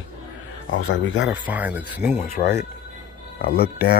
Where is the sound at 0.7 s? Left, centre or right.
Left.